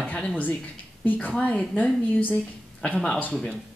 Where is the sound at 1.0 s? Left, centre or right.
Left.